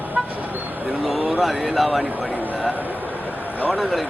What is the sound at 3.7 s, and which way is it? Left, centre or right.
Speech, centre.